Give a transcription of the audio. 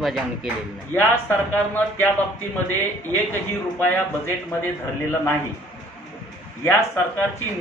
अंमलबजावणी केलेली नाही. या सरकारनं त्या बाबतीमध्ये एकही रुपया बजेटमध्ये धरलेला नाही. या सरकारची.